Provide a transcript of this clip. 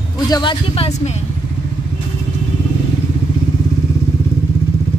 वो जवाद के पास में है।